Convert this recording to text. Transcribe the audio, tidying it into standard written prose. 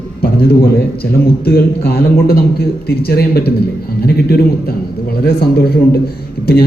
പറഞ്ഞതുപോലെ ചില മുത്തുകൾ കാലം കൊണ്ട് നമുക്ക് തിരിച്ചറിയാൻ പറ്റുന്നില്ലേ, അങ്ങനെ കിട്ടിയൊരു മുത്താണ്. അത് വളരെ സന്തോഷമുണ്ട്. ഇപ്പം ഞാൻ.